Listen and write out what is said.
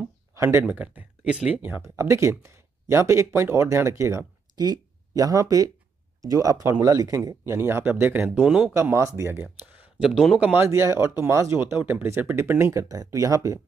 100 में करते हैं, इसलिए यहाँ पे अब देखिए यहाँ पे एक पॉइंट और ध्यान रखिएगा कि यहाँ पे जो आप फार्मूला लिखेंगे, यानी यहाँ पे आप देख रहे हैं दोनों का मास दिया गया, जब दोनों का मास दिया है और तो मास जो होता है वो टेम्परेचर पे डिपेंड नहीं करता है, तो यहाँ पे।